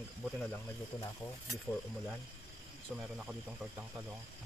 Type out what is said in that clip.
Buti na lang, nagluto na ako before umulan. So meron ako ditong tortang talong.